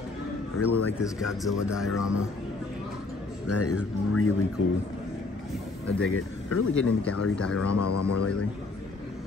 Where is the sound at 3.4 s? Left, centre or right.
Left.